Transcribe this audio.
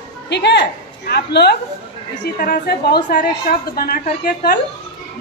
ठीक है, आप लोग इसी तरह से बहुत सारे शब्द बना करके कल।